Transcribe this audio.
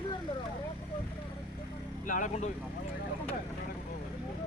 ഇല്ല, ആളെ കൊണ്ടുപോയി.